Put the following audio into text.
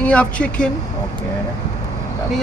Him have chicken. Okay. Him